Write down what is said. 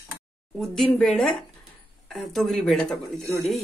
ಉದ್ದಿನ ಬೇಳೆ, ತೊಗರಿ ಬೇಳೆ ತಗೊಂಡಿದ್ದೀನಿ ನೋಡಿ.